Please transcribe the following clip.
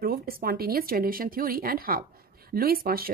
Proved spontaneous generation theory and how? Louis Pasteur.